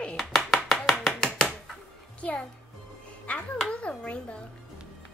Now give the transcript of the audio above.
Kian, I don't want a rainbow.